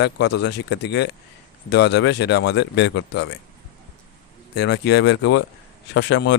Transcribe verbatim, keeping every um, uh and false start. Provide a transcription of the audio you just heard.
কতজন শিক্ষার্থীকে দেওয়া যাবে সেটা আমাদের বের করতে হবে। তাই আমরা কীভাবে বের করবো? সবসময়।